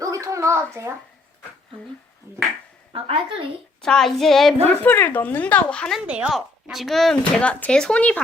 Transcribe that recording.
여기 통 넣어도 돼요? 아니, 안 돼. 아, 알클레이? 자, 이제 물풀을 넣는다고 하는데요. 지금 제가 제 손이.